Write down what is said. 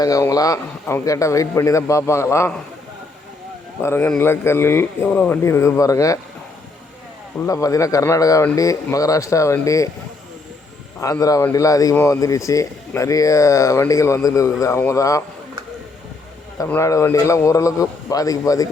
அவங்களாம் அவங்க கேட்டால் வெயிட் பண்ணி தான் பார்ப்பாங்களாம். பாருங்கள், நிலக்கல்லில் எவ்வளோ வண்டி இருக்குது பாருங்கள். ஃபுல்லாக பார்த்தீங்கன்னா கர்நாடகா வண்டி, மகாராஷ்டிரா வண்டி, ஆந்திரா வண்டிலாம் அதிகமாக வந்துடுச்சு. நிறைய வண்டிகள் வந்துட்டு இருக்குது. அவங்க தான் தமிழ்நாடு வண்டிகள்லாம் ஓரளவுக்கு பாதிக்கு பாதிக்கு.